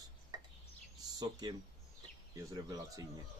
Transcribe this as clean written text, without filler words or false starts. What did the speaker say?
Z sokiem jest rewelacyjnie.